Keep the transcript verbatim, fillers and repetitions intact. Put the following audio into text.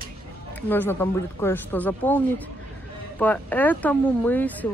Нужно там будет кое-что заполнить. Поэтому мы сегодня...